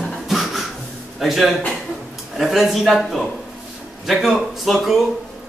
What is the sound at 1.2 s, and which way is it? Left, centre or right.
A man's voice, centre.